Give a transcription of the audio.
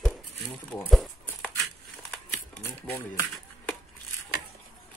Muito bom. Muito bom mesmo.